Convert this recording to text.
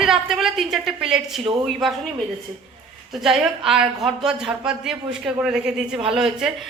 রাত্রেবেলা 3-4টে প্লেট ছিল, ওই বাসনই মেজেছে। তো যাই হোক, আর ঘর দুয়ার ঝাড়পাত দিয়ে পরিষ্কার করে রেখে দিয়েছে, ভালো হয়েছে।